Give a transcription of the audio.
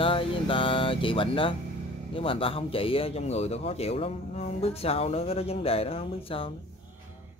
Đó, với người ta trị bệnh đó, nếu mà người ta không trị trong người ta khó chịu lắm, nó không biết sao nữa, cái đó vấn đề đó không biết sao nữa.